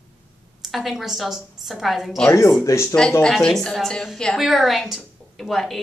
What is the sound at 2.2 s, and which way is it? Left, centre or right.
Speech, left.